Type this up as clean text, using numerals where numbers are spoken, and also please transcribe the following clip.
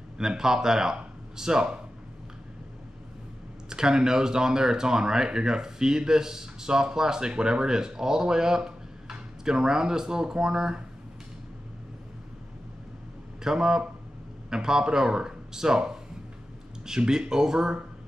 And then pop that out. So it's kind of nosed on there, it's on, right? You're gonna feed this soft plastic, whatever it is, all the way up. It's gonna round this little corner, come up and pop it over. So it should be over.